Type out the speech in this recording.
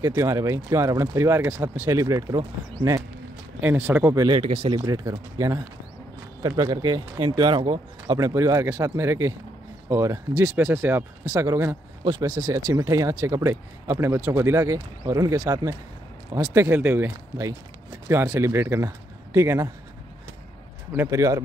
के त्यौहार है भाई, त्यौहार अपने परिवार के साथ में सेलिब्रेट करो, न इन सड़कों पे लेट के सेलिब्रेट करो, ठीक है ना। कृपया करके इन त्योहारों को अपने परिवार के साथ में रह के, और जिस पैसे से आप ऐसा करोगे ना उस पैसे से अच्छी मिठाइयाँ, अच्छे कपड़े अपने बच्चों को दिला के और उनके साथ में हंसते खेलते हुए भाई त्यौहार सेलिब्रेट करना, ठीक है ना। अपने परिवार।